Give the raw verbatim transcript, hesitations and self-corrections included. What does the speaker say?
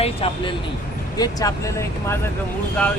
काही छापलेलं नाही. तेच छापलेलं आहे की माझं ग- मूळ गाव.